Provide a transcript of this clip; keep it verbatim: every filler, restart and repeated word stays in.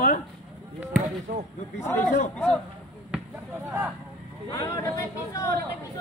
Ha? Piso, piso. Piso, piso.